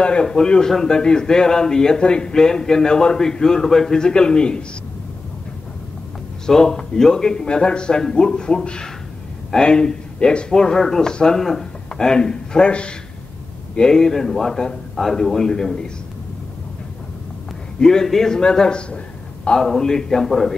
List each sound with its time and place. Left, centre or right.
0.0 s a man's voice: centre
6.4 s a man's voice: centre
17.7 s a man's voice: centre